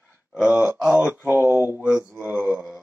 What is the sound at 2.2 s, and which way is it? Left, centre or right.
Speech, centre.